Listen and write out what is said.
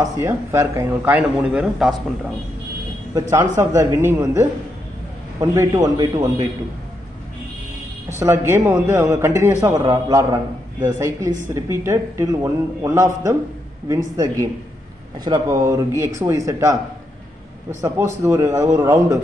A fair coin. ஒரு காயினை மூணு பேரும் டாஸ் பண்ணுறாங்க. இப்போ chance of their winning வந்து 1/2, 1/2, 1/2. ஆக்சுவலாக கேமை வந்து அவங்க கண்டினியூஸாக விளாட்றாங்க. The cycle is repeated till one of them wins the game. ஆக்சுவலாக இப்போ ஒரு எக்ஸ் ஒய் செட்டா, சப்போஸ் இது ஒரு ரவுண்டு.